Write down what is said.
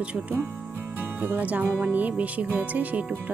ছোট এগুলো জামা বানিয়ে বেশি হয়েছে, সেই টুকরা।